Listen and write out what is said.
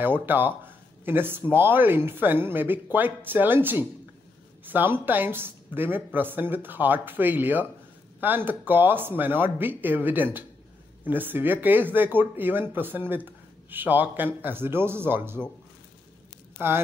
Aorta in a small infant may be quite challenging. Sometimes they may present with heart failure and the cause may not be evident. In a severe case, they could even present with shock and acidosis also. And